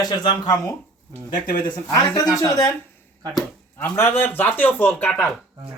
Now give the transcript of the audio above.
দেশের জাম খামু, দেখতে পাইতেছেন। আরেকটা জিনিস হলো দেন, কাঁঠাল। আমাদের জাতীয় ফল কাঁঠাল।